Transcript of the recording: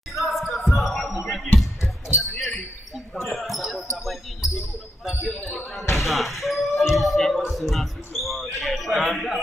Да, 7, 17, 3 очка.